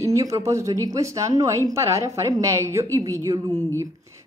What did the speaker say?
Il mio proposito di quest'anno è imparare a fare meglio i video lunghi.